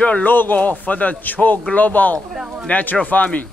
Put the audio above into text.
Your logo for the Cho Global Natural Farming.